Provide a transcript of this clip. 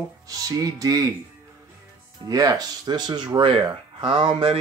CD. Yes, this is rare. How many